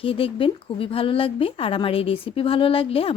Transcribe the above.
খেয়ে দেখবেন, খুবই ভালো লাগবে। আর আমার এই রেসিপি ভালো লাগলে।